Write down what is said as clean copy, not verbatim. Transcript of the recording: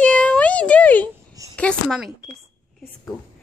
What are you doing? Kiss mommy. Kiss. Kiss go.